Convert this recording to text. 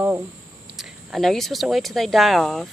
I know you're supposed to wait till they die off.